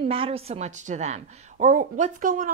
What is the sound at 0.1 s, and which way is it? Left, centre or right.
A woman's voice, right.